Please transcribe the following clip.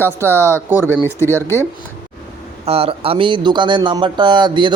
কাজটা করবে মিস্ত্রি আর কি। আর আমি দোকানের নাম্বারটা দিয়ে দেবো।